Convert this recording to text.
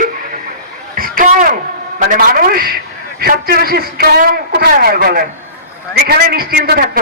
Strong, মানে মানুষ সবচেয়ে বেশি স্ট্রং কোথায় হয় বলেন? যেখানে নিশ্চিন্ত থাকতে।